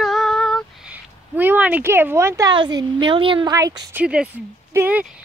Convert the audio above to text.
We want to give 1,000 million likes to this big.